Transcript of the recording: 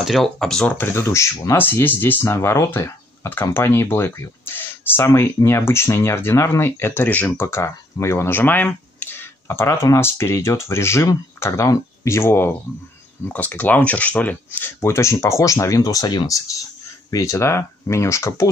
Смотрел обзор предыдущего. У нас есть здесь навороты от компании Blackview. Самый необычный, неординарный – это режим ПК. Мы его нажимаем. Аппарат у нас перейдет в режим, когда он его, ну, как сказать, лаунчер, что ли, будет очень похож на Windows 11. Видите, да? Менюшка.